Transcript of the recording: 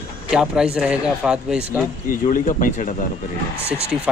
क्या प्राइस रहेगा फहद भाई इसका? ये जोड़ी का 65,000 रुपये रहेगा। 65।